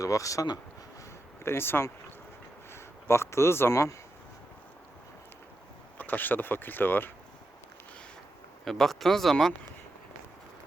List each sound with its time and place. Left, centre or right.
0.0 s speech: left
1.5 s speech: left
3.7 s speech: left
6.0 s speech: left
8.6 s speech: centre